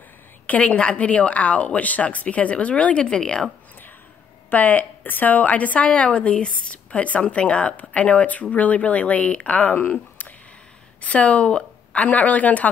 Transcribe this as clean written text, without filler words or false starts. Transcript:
getting that video out, which sucks because it was a really good video. But so I decided I would at least put something up. I know it's really, really late. So I'm not really going to talk